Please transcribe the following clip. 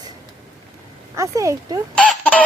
আছে একটু।